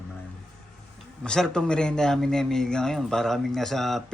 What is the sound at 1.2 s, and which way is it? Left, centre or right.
A man's voice, centre.